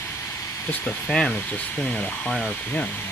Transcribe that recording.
Just the fan is just spinning at a high RPM.